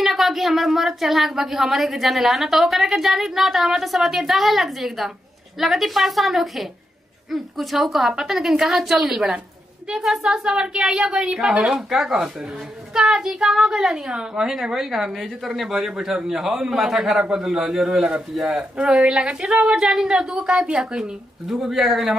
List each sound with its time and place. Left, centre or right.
0.0 s a woman's voice: centre
10.5 s a woman's voice: centre
19.0 s a woman's voice: centre
20.8 s speech: centre